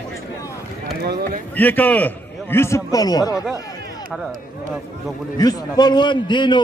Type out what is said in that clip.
Ikkovi Yusuf polvon. Yusuf polvon Denov.